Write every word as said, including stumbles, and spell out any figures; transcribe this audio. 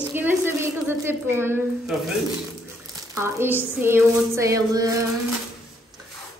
Eu nem sabia que eles até punham. Está fixe? Ah, isto sim é um hotel.